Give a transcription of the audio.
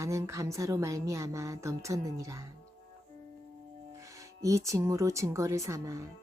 많은 감사로 말미암아 넘쳤느니라. 이 직무로 증거를 삼아.